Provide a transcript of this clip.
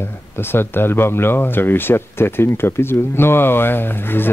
de cet album-là. Tu as réussi à te têter une copie, tu veux dire? Ouais.